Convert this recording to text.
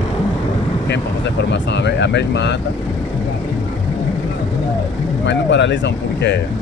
Quem para fazer formação, a mesma ata. Mas não paralisam por quê?